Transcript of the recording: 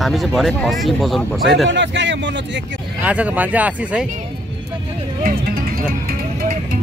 हामी चाहिँ भरे खसी बजाउनु पर्छ है त। आजको भान्जा आशिष है।